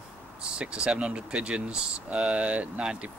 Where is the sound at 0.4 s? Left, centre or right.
Right.